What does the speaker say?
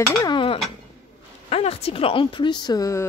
Il y avait un article en plus.